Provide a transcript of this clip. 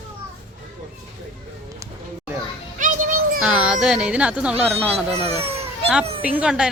ആ, അത് തന്നെ. ഇതിനകത്ത് നിന്നുള്ള ഒരെണ്ണമാണോ തോന്നുന്നത്. ആ പിങ്ക് ഉണ്ട്.